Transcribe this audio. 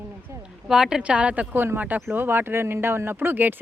Water చాలా తక్కువ అనమాట ఫ్లో. వాటర్ నిండా ఉన్నప్పుడు గేట్స్.